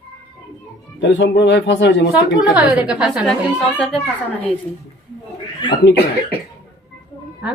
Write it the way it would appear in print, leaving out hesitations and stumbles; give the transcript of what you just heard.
তাহলে সম্পূর্ণভাবে ফাঁসানো হয়েছে মোস্তাকিম। সম্পূর্ণভাবে ওদেরকে ফাঁসানো হয়েছে। কাউসারকে ফাঁসানো হয়েছে। আপনি কি হন?